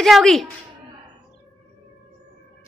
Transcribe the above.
जाओगी?